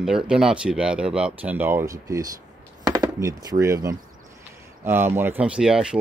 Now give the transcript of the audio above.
They're not too bad. They're about $10 a piece. You need three of them. When it comes to the actual